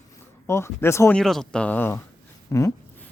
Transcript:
내 소원 이뤄졌다. 응?